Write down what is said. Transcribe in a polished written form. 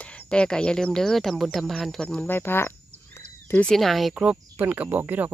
แต่ก็อย่าลืมเด้อ ทำบุญทำทาน สวดมนต์ไหว้พระ ถือศีลห้าให้ครบ เพิ่นก็บอกอยู่ดอก